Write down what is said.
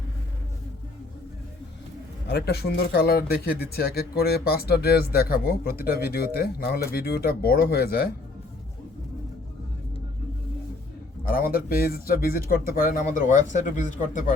আরেকটা সুন্দর কালার দেখিয়ে দিচ্ছি। এক এক করে 5টা ড্রেস দেখাবো প্রতিটা ভিডিওতে, না হলে ভিডিওটা বড় হয়ে যায়। আর আমাদের পেজটা ভিজিট করতে পারেন, আমাদের ওয়েবসাইটও ভিজিট করতে পারেন।